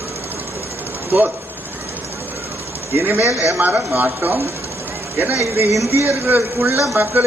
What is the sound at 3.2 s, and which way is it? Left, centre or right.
Speech, left.